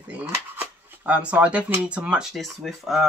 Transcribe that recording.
So I definitely need to match this with